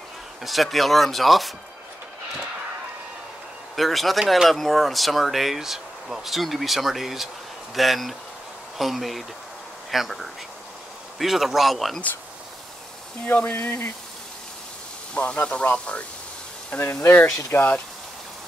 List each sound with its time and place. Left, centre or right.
0.4 s speech: centre
3.7 s speech: centre
13.2 s speech: left
15.1 s speech: centre
16.7 s speech: left